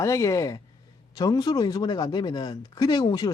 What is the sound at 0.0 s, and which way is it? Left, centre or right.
Speech, centre.